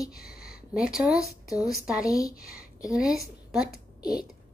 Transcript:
Methods to study English, but it.